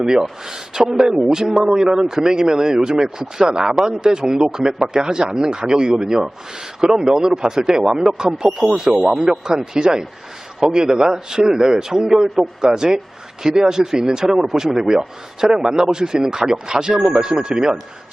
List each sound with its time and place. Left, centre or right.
0.1 s speech: centre
3.8 s speech: right